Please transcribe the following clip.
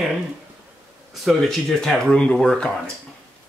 In so that you just have room to work on it.